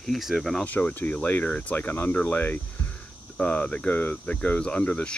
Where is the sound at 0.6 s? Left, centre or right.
Left.